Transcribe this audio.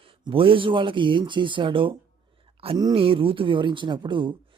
బోయజు వాళ్ళకి ఏం చేశాడో అన్నీ రూతు వివరించినప్పుడు.